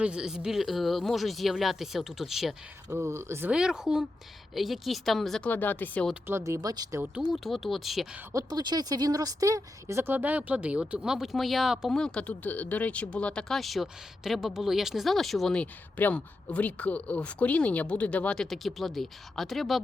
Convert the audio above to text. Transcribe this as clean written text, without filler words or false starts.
Можуть з'являтися отут от ще зверху, якісь там закладатися от плоди, бачите, отут, от ще. От, виходить, він росте і закладає плоди. От, мабуть, моя помилка тут, до речі, була така, що треба було, я ж не знала, що вони прям в рік вкорінення будуть давати такі плоди. А треба